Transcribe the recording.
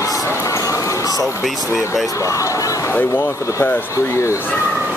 So beastly at baseball. They won for the past 3 years.